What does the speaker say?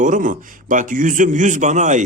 Doğru mu? Bak yüzüm yüz bana ait.